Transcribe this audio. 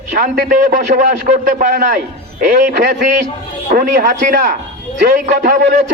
শান্তিতে বসবাস করতে পারে নাই। এই ফ্যাসিস্ট খুনি হাসিনা যেই কথা বলেছে।